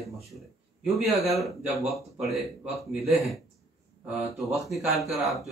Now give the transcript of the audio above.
मशहूर है। यो भी अगर जब वक्त पड़े, वक्त मिले हैं तो वक्त निकाल कर आप जो।